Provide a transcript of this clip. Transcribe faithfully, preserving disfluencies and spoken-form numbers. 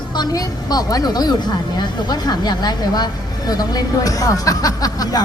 ตอนที่บอกว่าหนูต้องอยู่ฐานเนี้ยหนูก็ถามอย่างแรกเลยว่าหนูต้องเล่นด้วยหรือเปล่าคะ อยาก